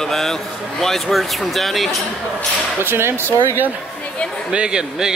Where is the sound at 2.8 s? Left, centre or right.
Right.